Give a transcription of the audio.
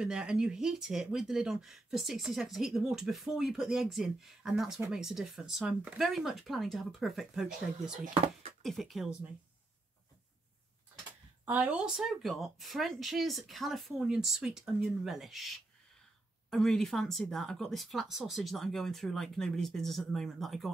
In there, and you heat it with the lid on for 60 seconds. Heat the water before you put the eggs in, and that's what makes a difference. So I'm very much planning to have a perfect poached egg this week, if it kills me. I also got French's Californian Sweet Onion Relish. I really fancied that. I've got this flat sausage that I'm going through like nobody's business at the moment that I got.